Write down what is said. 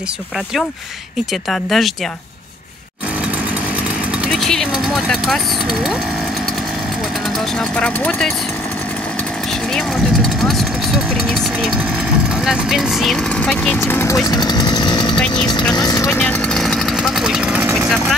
Здесь все протрем. Видите, это от дождя. Включили мы мотокосу. Вот она должна поработать. Шлем, вот эту маску, все принесли. У нас бензин в пакете мы возим, канистра. Но сегодня попозже, может быть, заправим.